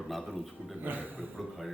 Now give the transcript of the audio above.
నాతో ఉంచుకుంటే ఎప్పుడు ఖాళీ.